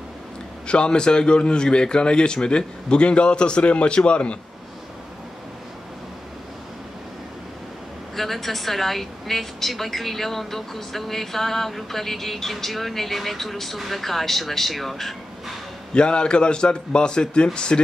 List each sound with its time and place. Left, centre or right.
0.7 s a man's voice: left
8.2 s a woman's voice: centre
15.9 s a man's voice: left